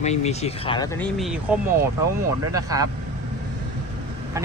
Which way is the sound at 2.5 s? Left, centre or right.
Centre.